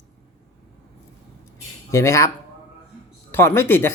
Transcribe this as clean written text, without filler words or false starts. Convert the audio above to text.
เห็นไหมครับ ถอดไม่ติดนะ